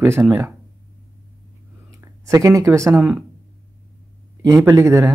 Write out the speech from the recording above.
Equation मेरा। Second equation हम यहीं पर लिख दे रहे हैं।